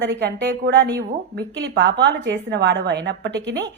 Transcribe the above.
అందరికంటే కూడా నీవు మిక్కిలి పాపాలు చేసిన వాడవు అయినప్పటికీ.